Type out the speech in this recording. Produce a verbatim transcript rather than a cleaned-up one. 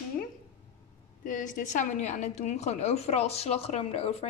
Dus dit zijn we nu aan het doen. Gewoon overal slagroom eroverheen.